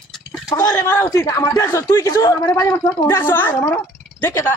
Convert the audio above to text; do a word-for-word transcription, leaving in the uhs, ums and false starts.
তোরে মারা উচিত। দেখছো তুই কিছু? আমারে বাড়ি মারছো। দেখছো, হ্যাঁ? মারো। দেখে তা।